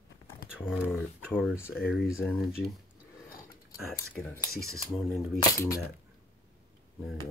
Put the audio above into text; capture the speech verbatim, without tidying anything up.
Taurus, Taurus, Aries energy. Let's get on see this morning. We seen that.